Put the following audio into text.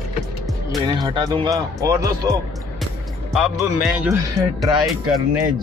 ये इन्हें हटा दूंगा। और दोस्तों अब मैं जो है ट्राई करने।